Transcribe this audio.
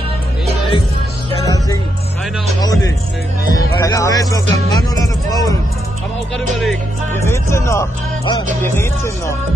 Wer da singt? Keine Ahnung. Auch nicht. Nee. Weil ich weiß, ob das ein Mann oder eine Frau ist. Haben wir auch gerade überlegt. Wir rätseln noch. Wir rätseln noch.